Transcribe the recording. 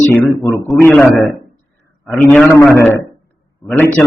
செய்து ஒரு குவியலாக அருஞானமாக விளைச்சல்.